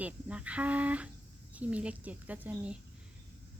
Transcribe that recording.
7 นะคะ ที่มีเลข 7 ก็จะมี